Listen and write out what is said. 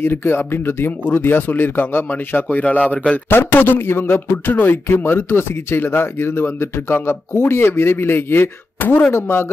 இருக்கு அப்படின்றதையும் உறுதியா சொல்லியிருக்காங்க மனிஷா கொய்ராலா அவர்கள். தற்போதும் இவங்க புற்றுநோய்க்கு மருத்துவ சிகிச்சையில தான் இருந்து வந்துட்டு இருக்காங்க. கூடிய விரைவிலேயே பூரணமாக